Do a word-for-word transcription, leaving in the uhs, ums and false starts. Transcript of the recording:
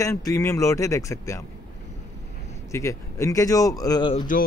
And premium lot है, देख सकते हैं आप, ठीक है। इनके जो जो।